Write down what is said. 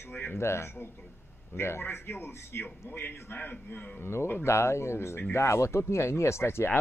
Человек нашел труп. Ты его разделал и съел, ну, я не знаю. Ну, да, вот тут не статья. А.